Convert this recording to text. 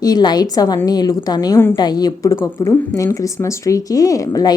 ఈ లైట్స్ అవన్నీ వెలుగుతూనే ఉంటాయి ఎప్పటికప్పుడు. నేను క్రిస్మస్ ట్రీకి లైట్.